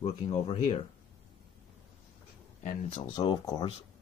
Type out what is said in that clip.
working over here. And it's also, of course,